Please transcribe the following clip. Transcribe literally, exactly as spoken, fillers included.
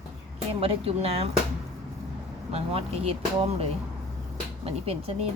แค่บ่ได้จุ่มน้ำ มาฮอดก็เฮ็ดพร้อมเลย มันอีเป็นเสน่ห์.